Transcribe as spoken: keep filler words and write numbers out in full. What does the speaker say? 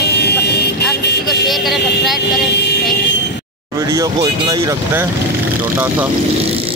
हर किसी को शेयर करें, सब्सक्राइब करें। Thank you. Video को इतना ही रखते हैं, छोटा सा।